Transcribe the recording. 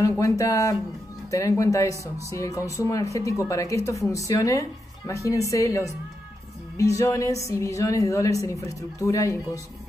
Tener en cuenta eso, ¿sí? El consumo energético para que esto funcione, imagínense los billones y billones de dólares en infraestructura y en